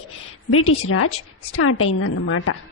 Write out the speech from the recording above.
British Raj start అయిందన్నమాట.